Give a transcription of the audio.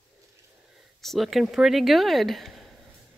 It's looking pretty good.